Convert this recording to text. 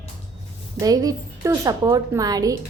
ದಯವಿಟ್ಟು ಸಪೋರ್ಟ್ ಮಾಡಿ.